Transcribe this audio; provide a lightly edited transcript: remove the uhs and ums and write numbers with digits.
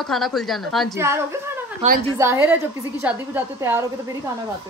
खाना खुल जाना। हाँ जी। तैयार हो गए खाना खाने? हाँ जी, जाहिर है जब किसी की शादी में जाते हो तैयार होके तो फिर ही खाना खाते हो।